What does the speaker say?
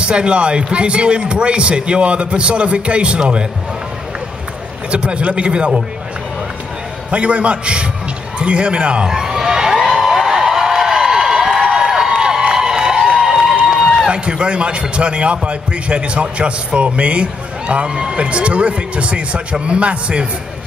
Live, because you embrace it. You are the personification of it. It's a pleasure. Let me give you that one. Thank you very much. Can you hear me now? Thank you very much for turning up. I appreciate it's not just for me, but it's terrific to see such a massive